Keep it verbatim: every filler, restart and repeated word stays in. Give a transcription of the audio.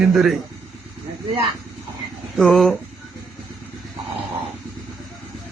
দিন ধরে। তো।